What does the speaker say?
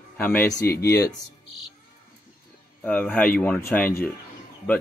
how messy it gets, of how you want to change it. But